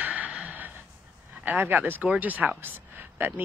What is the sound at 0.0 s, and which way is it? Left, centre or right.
Gasp, right.